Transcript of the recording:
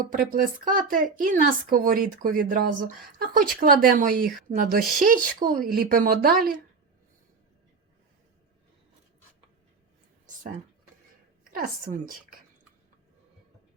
Приплескати і на сковорідку відразу. А хоч кладемо їх на дощечку і ліпимо далі. Все. Красунчик.